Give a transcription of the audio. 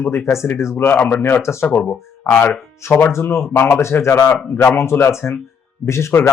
মধ্যে এই ফ্যাসিলিটিসগুলো আমরা নেওয়ার চেষ্টা করব। আর সবার জন্য বাংলাদেশের যারা গ্রাম অঞ্চলে আছেন, বিশেষ করে।